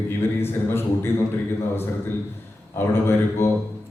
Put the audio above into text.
Even ഈ cinema shoot ചെയ്തുകൊണ്ടിരിക്കുന്ന അവസരത്തിൽ അവിടെ വരുമ്പോൾ.